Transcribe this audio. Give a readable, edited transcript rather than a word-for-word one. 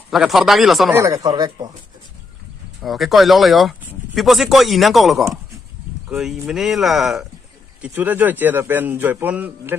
Lake thor dagi lason ma? Lake thor vekpo. Oh, kekoi lok lo yo. Pi apotsi koi-i nangkoklo ko? Koi mene la kecho ta joi chet pen joipon.